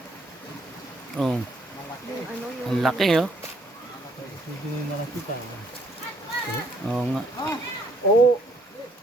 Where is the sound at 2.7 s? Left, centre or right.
Centre.